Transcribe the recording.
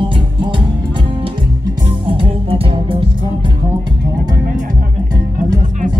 Come. Oh, my brothers, come, come, come. Oh, yes, my.